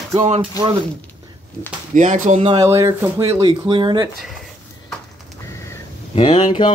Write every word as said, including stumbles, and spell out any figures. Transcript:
Going for the, the Axle Annihilator, completely clearing it. And coming.